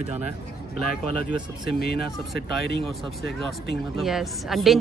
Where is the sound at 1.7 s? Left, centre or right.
Left.